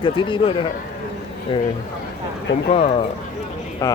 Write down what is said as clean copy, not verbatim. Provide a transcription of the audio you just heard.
เกิดที่นี่ด้วยนะฮะ เออ ผมก็